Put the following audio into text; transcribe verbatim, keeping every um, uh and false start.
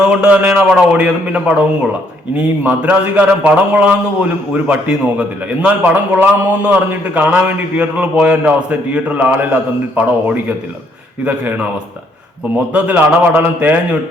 അതുകൊണ്ട് തന്നെയാണ് ആ പടം ഓടിയതും. പിന്നെ പടവും കൊള്ളാം. ഇനി ഈ മദ്രാസിക്കാരൻ പടം കൊള്ളാമെന്ന് പോലും ഒരു പട്ടി നോക്കത്തില്ല. എന്നാൽ പടം കൊള്ളാമോ എന്ന് പറഞ്ഞിട്ട് കാണാൻ വേണ്ടി തിയേറ്ററിൽ പോയതിന്റെ അവസ്ഥ, തിയേറ്ററിൽ ആളില്ലാത്തതുകൊണ്ട് പടം ഓടിക്കത്തില്ല. ഇതൊക്കെയാണ് അവസ്ഥ. അപ്പൊ മൊത്തത്തിൽ അടപടലം തേഞ്ഞു.